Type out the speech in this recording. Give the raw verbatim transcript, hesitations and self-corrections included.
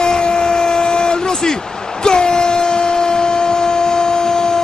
Rossi. ¡Gol!